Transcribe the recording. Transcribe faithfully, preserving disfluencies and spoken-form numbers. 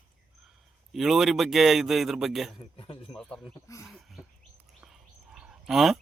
ಇಳುವರಿ ಬಗ್ಗೆ, ಇದು ಇದ್ರ ಬಗ್ಗೆ. ಹಾಂ.